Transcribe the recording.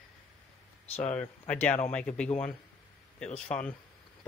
So I doubt I'll make a bigger one. It was fun.